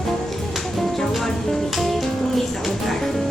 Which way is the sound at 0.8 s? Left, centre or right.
Centre.